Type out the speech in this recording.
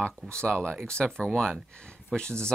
Akusala, except for one, which is